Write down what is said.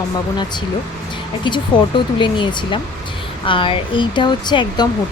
সম্ভাবনা ছিল। আর কিছু ফটো তুলে নিয়েছিলাম। আর এইটা হচ্ছে একদম।